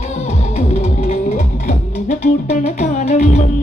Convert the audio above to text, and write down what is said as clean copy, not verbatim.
കണ്ണിനെ പൂട്ടണ കാലം.